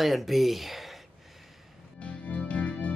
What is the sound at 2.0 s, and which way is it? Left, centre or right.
Music, left.